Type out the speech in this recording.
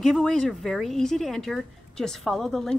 Giveaways are very easy to enter. Just follow the link.